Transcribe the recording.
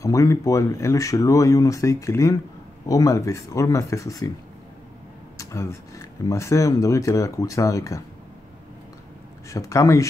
אומרים לי פה על אלו שלא היו נושאי כלים או מאלפי סוסים. אז למעשה מדברים איתי על הקבוצה הריקה. עכשיו, כמה.